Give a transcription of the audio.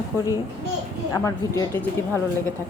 করি আমার ভিডিওটি যদি ভালো লেগে থাকে।